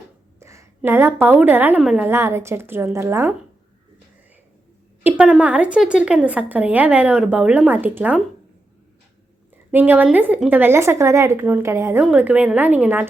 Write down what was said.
நல்லா பவுடராக நம்ம நல்லா அரைச்சி எடுத்துகிட்டு வந்துடலாம். இப்போ நம்ம அரைச்சி வச்சுருக்க இந்த சர்க்கரையை வேறு ஒரு பவுலில் மாற்றிக்கலாம். நீங்கள் வந்து இந்த வெள்ளை சர்க்கரை தான் எடுக்கணும்னு கிடையாது. உங்களுக்கு வேணும்னா நீங்கள் நாட்டு